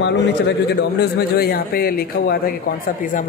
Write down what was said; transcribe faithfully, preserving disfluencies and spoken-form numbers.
मालूम नहीं चला क्योंकि डोमिनोज में जो है यहाँ पे लिखा हुआ था कि कौन सा पिज़्ज़ा हम।